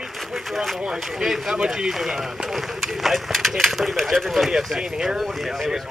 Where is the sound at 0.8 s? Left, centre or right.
Centre.